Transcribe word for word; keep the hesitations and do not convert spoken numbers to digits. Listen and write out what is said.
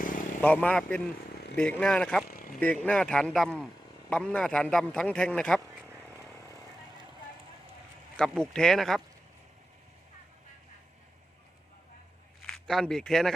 ต่อมาเป็นเบรกหน้านะครับ เบรกหน้าฐานดำปั๊มหน้าฐานดำทั้งแท่งนะครับ กับบุกแท้นะครับ การเบรกแท้นะครับ